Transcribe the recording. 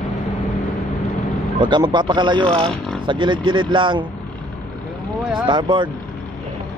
Huwag ka magpapakalayo ha. Sa gilid-gilid lang. Starboard.